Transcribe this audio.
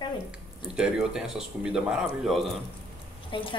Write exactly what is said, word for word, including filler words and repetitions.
Pra mim. Interior tem essas comidas maravilhosas, né? Tem.